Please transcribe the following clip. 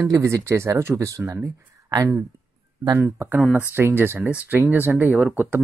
Visit చేశారో చూపిస్తుందండి. And దాని పక్కన ఉన్న స్ట్రేంజర్స్ అండి. స్ట్రేంజర్స్ అంటే ఎవరు కొత్త.